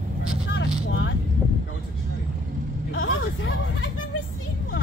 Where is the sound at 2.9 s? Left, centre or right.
Left.